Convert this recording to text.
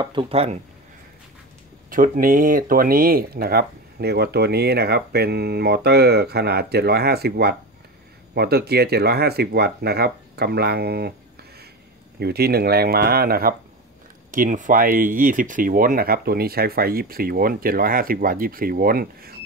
ทุกท่าน ชุดนี้ตัวนี้นะครับ เรียกว่าตัวนี้นะครับ เป็นมอเตอร์ขนาด 750 วัตต์ มอเตอร์เกียร์ 750 วัตต์นะครับกำลังอยู่ที่ 1 แรงม้านะครับ กินไฟ 24 โวลต์นะครับ ตัวนี้ใช้ไฟ 24 โวลต์ 750 วัตต์ 24 โวลต์